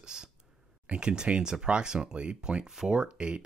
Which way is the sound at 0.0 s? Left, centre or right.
Centre.